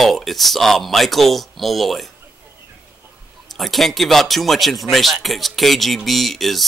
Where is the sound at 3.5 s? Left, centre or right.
Centre.